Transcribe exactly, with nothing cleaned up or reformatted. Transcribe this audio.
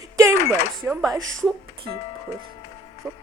Game version by Shopkeeper.